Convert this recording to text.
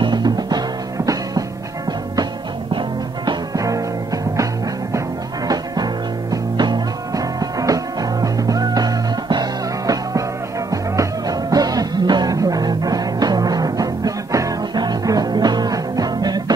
(no speech)